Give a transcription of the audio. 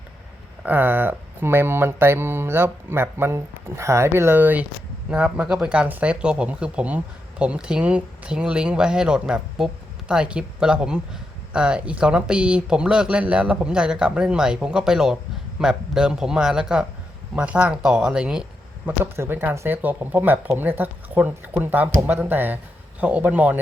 mem มันเต็มแล้ว map มันหายไปเลยนะครับ มันก็เป็นการ save ตัวผมคือผมทิ้งลิงก์ไว้ให้โหลด map ปุ๊บใต้คลิป เวลาผมอีก2-3 ปี ผมเลิกเล่นแล้ว แล้วผมอยากจะกลับมาเล่นใหม่ ผมก็ไปโหลด map เดิมผมมาแล้วก็มาสร้างต่ออะไรอย่างนี้ มันก็ถือเป็นการ save ตัวผมเพราะ map ผมเนี่ยถ้าคนคุณตามผมมาตั้งแต่ช่อง Open Mall เนี่ย